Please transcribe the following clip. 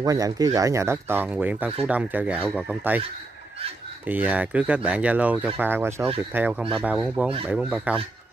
Có nhận ký gửi nhà đất toàn huyện Tân Phú Đông, Chợ Gạo, Gò Công Tây. Thì cứ kết bạn Zalo cho Khoa qua số Viettel 03344 7430.